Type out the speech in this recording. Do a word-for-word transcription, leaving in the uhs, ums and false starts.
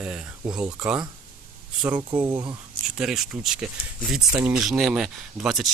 Уголка сорокового, чотири штучки. Відстань між ними двадцять.